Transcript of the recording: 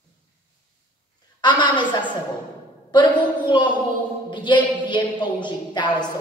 A máme za sebou prvú úlohu, kde viem použiť Thalesov.